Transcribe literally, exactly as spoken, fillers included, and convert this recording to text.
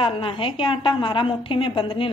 डालना है कि आटा हमारा मुट्ठी में बंधने।